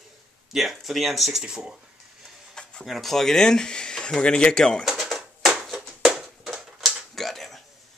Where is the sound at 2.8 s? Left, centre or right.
Centre.